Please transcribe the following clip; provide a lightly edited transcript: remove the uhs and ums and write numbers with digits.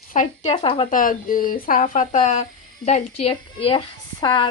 চাইরটা চা পাতা ঢালছি এক চা।